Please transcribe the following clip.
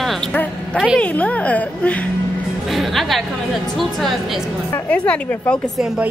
Baby, look. I got to come in here 2 times next month. It's not even focusing, but.